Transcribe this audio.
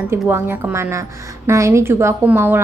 Nanti buangnya kemana. Nah, ini juga aku mau.